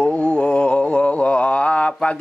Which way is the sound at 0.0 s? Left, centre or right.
Left.